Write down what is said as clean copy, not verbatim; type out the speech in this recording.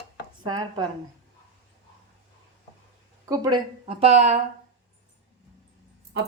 Sir பாருங்க, கூப்பிடு அப்பா.